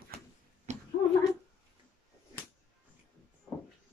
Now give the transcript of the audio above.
Come on, man.